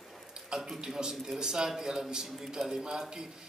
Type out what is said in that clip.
a tutti i nostri interessati, alla visibilità dei marchi.